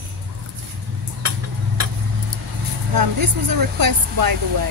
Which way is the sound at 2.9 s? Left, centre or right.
Right.